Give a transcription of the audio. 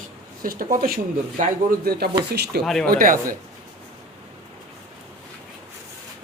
শেষটা কত সুন্দর, গাই গরুর যেটা বৈশিষ্ট্য ওইটা আছে।